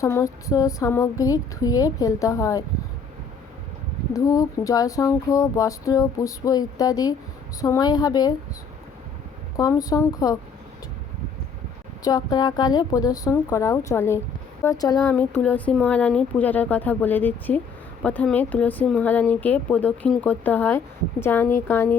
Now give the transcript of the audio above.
সমস্ত সামগ্রী ধুয়ে ফেলতে হয়। ধূপ, জলশঙ্খ, বস্ত্র, পুষ্প ইত্যাদি সময় হবে কম সংখ্যক চক্রাকারে প্রদর্শন করাও চলে। এবার চলো আমি তুলসী মহারানীর পূজাটার কথা বলে দিচ্ছি। প্রথমে তুলসী মহারানীকে প্রদক্ষিণ করতে হয়। জানি কানি।